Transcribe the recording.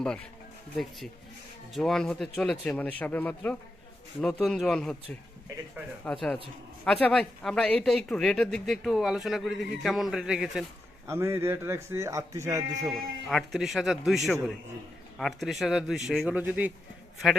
Number দেখছি জোয়ান হতে চলেছে, মানে সবে মাত্র নতুন জোয়ান হচ্ছে। আচ্ছা আচ্ছা আচ্ছা ভাই, আমরা এইটা একটু রেটের দিক দিয়ে একটু আলোচনা করে দেখি কেমন রেট রেখেছেন। আমি রেট রাখছি 38,200 করে। 38,200 করে। 38,200। এগুলো যদি ফ্যাট।